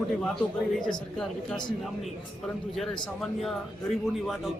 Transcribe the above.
મોટી વાતો કરી રહી છે સરકાર વિકાસની નામની, પરંતુ જ્યારે સામાન્ય ગરીબોની વાત આવતી